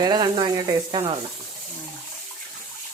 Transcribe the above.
കണ്ണ് ഭയങ്കര ടേസ്റ്റാന്ന് പറഞ്ഞത്.